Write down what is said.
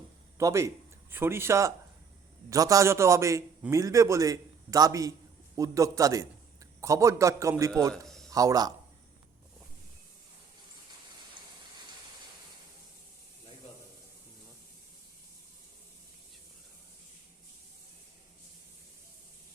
তবে সরিষা যথাযথভাবে মিলবে বলে দাবি উদ্যোক্তাদের। খবর.com report, Howrah.